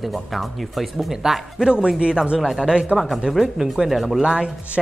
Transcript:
Tiền quảng cáo như Facebook hiện tại. Video của mình thì tạm dừng lại tại đây. Các bạn cảm thấy hữu ích đừng quên để lại một like, share.